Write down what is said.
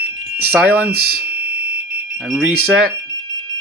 Silence and reset.